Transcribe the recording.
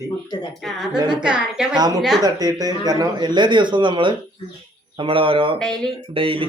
മുട്ട് തട്ടി. അതൊന്നും കാണിക്കാൻ പറ്റില്ല. ആ മുട്ട് തട്ടിയിട്ട്, കാരണം എല്ലാ ദിവസവും നമ്മളെ ഓരോ ഡെയിലി ഡെയിലി.